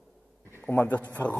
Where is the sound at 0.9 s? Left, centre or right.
Left.